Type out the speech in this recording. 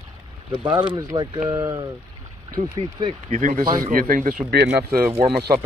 The bottom is like 2 feet thick. You think this would be enough to warm us up?